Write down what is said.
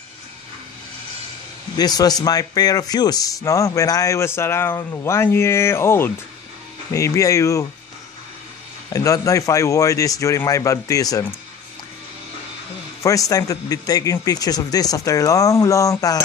This was my pair of shoes, no? When I was around 1 year old. Maybe I don't know if I wore this during my baptism. First time to be taking pictures of this after a long, long time.